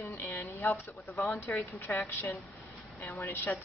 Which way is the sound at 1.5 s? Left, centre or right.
Left.